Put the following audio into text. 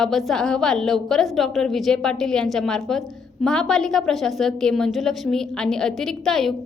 बाबतचा अहवाल लवकरच डॉक्टर विजय पाटील यांच्यामार्फत महापालिका प्रशासक के मंजुलक्ष्मी आणि अतिरिक्त आयुक्त.